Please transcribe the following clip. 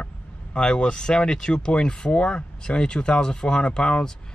I was 72.4, 72,400 pounds.